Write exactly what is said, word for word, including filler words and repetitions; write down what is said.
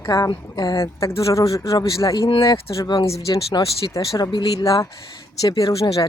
E, tak dużo robisz dla innych, to żeby oni z wdzięczności też robili dla ciebie różne rzeczy.